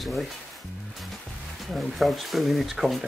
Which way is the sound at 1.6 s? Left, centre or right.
Centre.